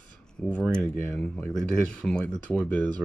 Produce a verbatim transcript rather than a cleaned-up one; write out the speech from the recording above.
Wolverine again, like they did from like the Toy Biz.